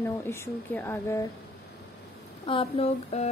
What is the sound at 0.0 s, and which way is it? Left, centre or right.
Speech, centre.